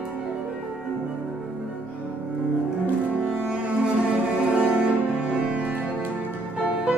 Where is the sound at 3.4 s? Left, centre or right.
Centre.